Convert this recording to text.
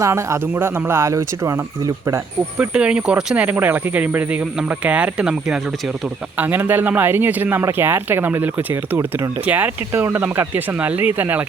അതും കൂടെ നമ്മൾ ആലോചിച്ചിട്ട് വേണം ഇതിൽ ഉപ്പിടാൻ. ഉപ്പിട്ട് കഴിഞ്ഞ് കുറച്ച് നേരം കൂടെ ഇളക്കി കഴിയുമ്പോഴത്തേക്കും നമ്മുടെ ക്യാരറ്റ് നമുക്ക് ഇതിനകത്തോട്ട് ചേർത്ത് കൊടുക്കാം. അങ്ങനെ എന്തായാലും നമ്മൾ അരിഞ്ഞു വെച്ചിരുന്ന നമ്മുടെ ക്യാരറ്റൊക്കെ നമ്മൾ ഇതിലേക്ക് ചേർത്ത് കൊടുത്തിട്ടുണ്ട്. ക്യാരറ്റ് ഇട്ടതുകൊണ്ട് നമുക്ക് അത്യാവശ്യം നല്ല രീതിയിൽ തന്നെ ഇളക്കി.